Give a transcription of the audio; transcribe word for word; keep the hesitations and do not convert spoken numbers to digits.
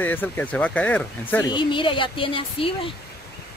Es el que se va a caer, en serio. Sí, mire, ya tiene así, ve.